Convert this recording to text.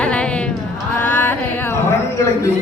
அரண்களை.